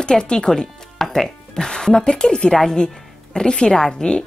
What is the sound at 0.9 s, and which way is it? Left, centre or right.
Music, centre.